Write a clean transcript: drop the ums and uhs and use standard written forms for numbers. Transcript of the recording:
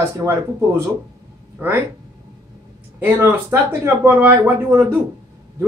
Guys can write a proposal, right? And start thinking about, all right, what do you want to do? Do